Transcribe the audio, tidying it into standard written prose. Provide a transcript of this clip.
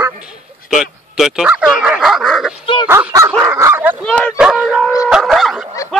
To je to.